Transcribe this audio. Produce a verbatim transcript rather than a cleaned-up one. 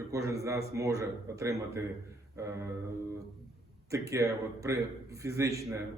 Кожен з нас може отримати е, таке от при фізичне.